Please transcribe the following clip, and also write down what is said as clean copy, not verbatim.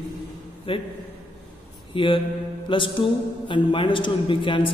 Right? Here plus 2 and minus 2 will be cancelled.